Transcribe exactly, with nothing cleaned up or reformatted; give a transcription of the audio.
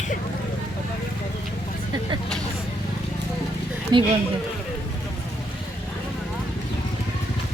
நீ போங்க.